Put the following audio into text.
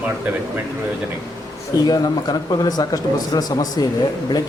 ಮಾಡ್ತೇವೆ ಮೆಟ್ರೋ ಯೋಜನೆಗೆ. ಈಗ ನಮ್ಮ ಕನಕಪುರದಲ್ಲಿ ಸಾಕಷ್ಟು ಬಸ್ಸುಗಳ ಸಮಸ್ಯೆ ಇದೆ. ಬೆಳಗ್ಗೆ.